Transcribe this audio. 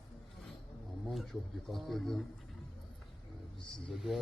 Aman çok dikkat edin. Biz size dua.